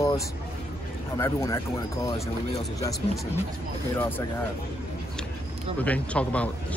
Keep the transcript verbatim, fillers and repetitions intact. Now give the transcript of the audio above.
Um, everyone echoing the calls, and we made those adjustments, and it paid off second half. Levine, talk about